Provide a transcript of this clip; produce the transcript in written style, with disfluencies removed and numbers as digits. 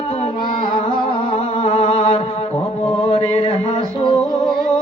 তোমার কবরের হাসর।